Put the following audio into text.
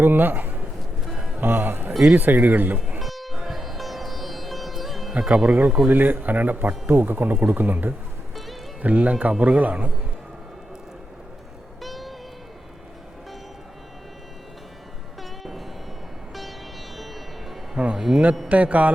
ഇരു സൈഡുകളിലും ആ കബറുകൾക്കുള്ളിൽ അതിനാണ്ട് പട്ടുമൊക്കെ കൊണ്ട് കൊടുക്കുന്നുണ്ട്. ഇതെല്ലാം കബറുകളാണ്. ഇന്നത്തെ കാലം.